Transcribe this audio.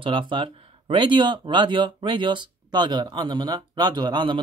Fotoğraflar. Radio, radyo, radios dalgalar anlamına, radyolar anlamına.